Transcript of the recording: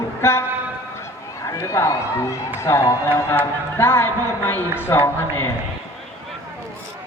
ครับ ทันหรือเปล่า ยิง2แล้วครับ ได้เพิ่มมาอีก2คะแนน